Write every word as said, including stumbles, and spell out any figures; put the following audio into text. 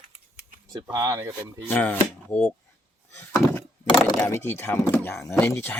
สิบห้านี่ก็เต็มที่ อ่าหก นี่เป็นการวิธีทำอย่างนะนี่ที่ใช้